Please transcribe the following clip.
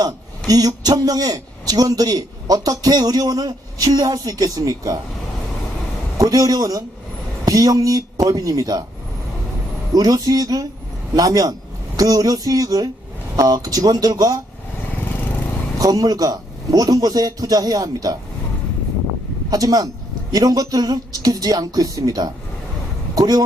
이 6,000명의 직원들이 어떻게 의료원을 신뢰할 수 있겠습니까? 고대의료원은 비영리 법인입니다. 의료 수익을 나면 그 의료 수익을 그 직원들과 건물과 모든 곳에 투자해야 합니다. 하지만 이런 것들을 지켜주지 않고 있습니다. 고려원.